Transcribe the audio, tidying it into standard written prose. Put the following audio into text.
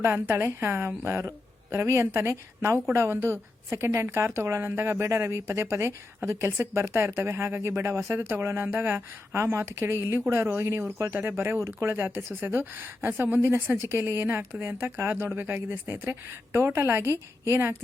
ಅಂತಾಳೆ. ರವಿ ಅಂತಾನೆ, ನಾವು ಕೂಡ ಒಂದು second hand car ತೊಗೊಳ್ಳೋಣ ಅಂದಾಗ, ಬೇಡ ರವಿ, ಪದೇ ಪದೇ ಅದು ಕೆಲ್ಸಕ್ಕೆ ಬರ್ತಾ ಇರ್ತವೆ, ಹಾಗಾಗಿ ಬೇಡ, ಹೊಸದೇ ತೊಗೊಳ್ಳೋಣ ಅಂದಾಗ ಆ ಮಾತು ಕೇಳಿ ಇಲ್ಲಿ ಕೂಡ ರೋಹಿಣಿ ಉರ್ಕೊಳ್ತಾಳೆ. ಬರೇ ಉರ್ಕೊಳ್ಳೋದೆ ಅತ್ತೆ ಸೊಸೆದು. ಸೊ ಮುಂದಿನ ಸಂಚಿಕೆಯಲ್ಲಿ ಏನಾಗ್ತದೆ ಅಂತ ಕಾದು ನೋಡಬೇಕಾಗಿದೆ ಸ್ನೇಹಿತರೆ. ಟೋಟಲ್ ಆಗಿ ಏನಾಗ್ತಿದೆ.